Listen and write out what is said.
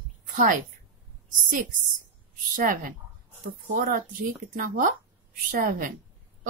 5 6 7। तो 4 और 3 कितना हुआ? 7।